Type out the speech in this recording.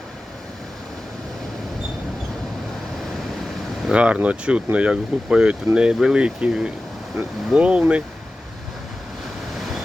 Гарно чутно, як гупають невеликі волни.